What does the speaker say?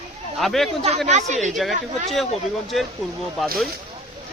আমি এখন যেখানে আছি এই জায়গাটি হচ্ছে হবিগঞ্জের পূর্ব বাদই।